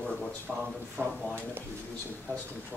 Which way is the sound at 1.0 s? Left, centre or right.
Right.